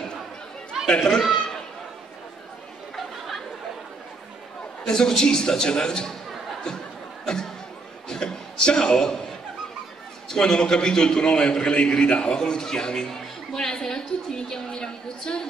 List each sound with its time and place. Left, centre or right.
0.8 s a man's voice: centre
4.8 s a man's voice: centre
7.3 s a sound: centre
10.3 s a man's voice: centre